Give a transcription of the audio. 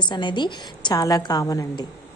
అనేది చాలా కామన్ అండి.